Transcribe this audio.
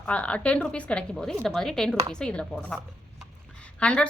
10 rupees கிடைக்கும் போது இந்த மாதிரி 10 ருபீஸை இதில் போடலாம். 100.